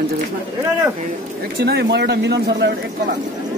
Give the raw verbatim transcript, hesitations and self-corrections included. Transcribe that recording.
एकछिन है, म एउटा मिलन सरलाई एउटा एक कला।